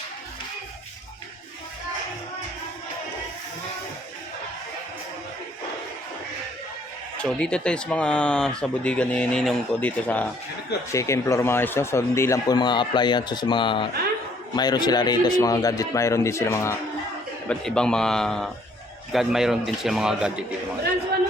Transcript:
So dito tayo sa mga sa bodega ni Ninong ko dito sa second floor, mga guys, no? So hindi lang po mga appliances, mga mayroon sila rito sa mga gadget, mayroon din sila mga iba't ibang mga mayroon din sila mga gadget dito, mga guys.